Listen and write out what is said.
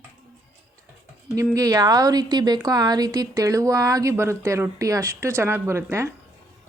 ನಿಮಗೆ ಯಾವ ರೀತಿ ಬೇಕೋ ಆ ರೀತಿ ತೆಳುವಾಗಿ ಬರುತ್ತೆ ರೊಟ್ಟಿ, ಅಷ್ಟು ಚೆನ್ನಾಗಿ ಬರುತ್ತೆ.